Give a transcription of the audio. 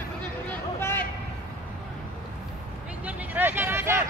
Hajar.